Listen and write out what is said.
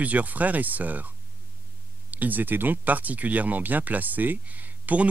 Plusieurs frères et sœurs. Ils étaient donc particulièrement bien placés pour nous.